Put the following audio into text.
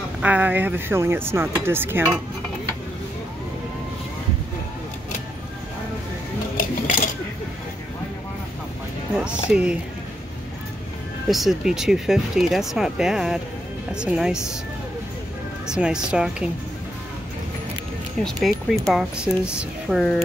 I have a feeling it's not the discount. Let's see. This would be $2.50. That's not bad. That's a nice stocking. Here's bakery boxes for